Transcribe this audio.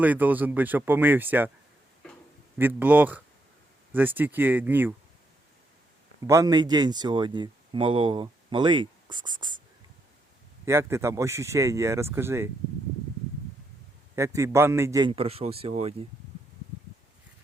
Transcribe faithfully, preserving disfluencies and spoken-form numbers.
Должен бути, що помився від блох за стільки днів. Банний день сьогодні малого. Малий. Кс-кс-кс. Як ти там, ощущення, розкажи. Як твій банний день пройшов сьогодні?